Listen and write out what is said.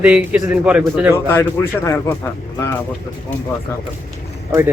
কিছুদিন পরে বুঝতে যাবো। তার একটু পরিষ্কার থাকার কথা, না অবস্থা গন্ধ আছে। ওইটাই।